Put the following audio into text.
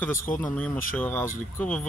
Сходна, но имаше разлика. Във